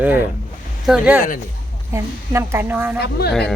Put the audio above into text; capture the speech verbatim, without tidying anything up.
อ โทษเด้อ นำกันเนาะเนาะ เออ